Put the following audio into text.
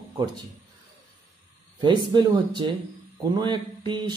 করছি। Face value হচ্ছে কোনো একটি